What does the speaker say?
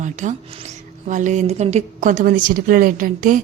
వాళ్ళు ఎందుకంటే కొంతమంది చిన్నపిల్లలు ఏంటంటే.